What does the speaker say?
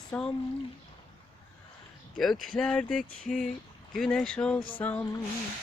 Göklerdeki güneş olsam.